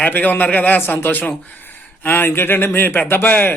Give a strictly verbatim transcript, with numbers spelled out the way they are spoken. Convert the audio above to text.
హ్యాపీగా ఉన్నారు కదా, సంతోషం. ఆ, ఇంకేంటండి, మీ పెద్ద అబ్బాయి?